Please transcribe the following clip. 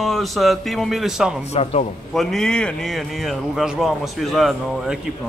Sa timom ili sa mnom? Sa tobom. Pa nije, uvežbavamo svi zajedno, ekipno.